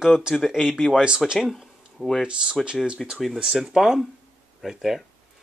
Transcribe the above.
Go to the ABY switching, which switches between the Synthbomb, right there,